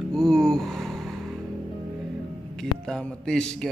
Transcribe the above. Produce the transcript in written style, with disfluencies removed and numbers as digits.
Kita metis.